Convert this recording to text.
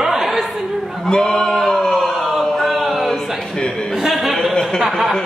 I was Cinderella. No. Oh, gross. I'm kidding.